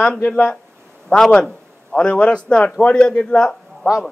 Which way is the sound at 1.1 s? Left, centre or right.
Centre.